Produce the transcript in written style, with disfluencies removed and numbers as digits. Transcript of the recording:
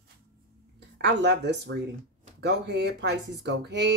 I love this reading. Go ahead, Pisces. Go ahead.